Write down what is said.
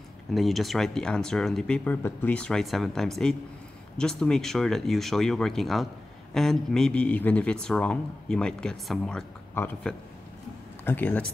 And then you just write the answer on the paper, but please write 7 times 8 just to make sure that you show you're working out, and maybe even if it's wrong, you might get some mark out of it. Okay, let's